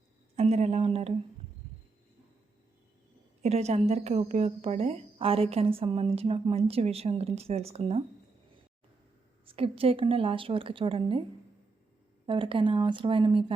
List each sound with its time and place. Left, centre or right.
0.3 s a woman's voice: right
3.4 s a woman's voice: right
9.5 s a woman's voice: right
12.2 s a woman's voice: centre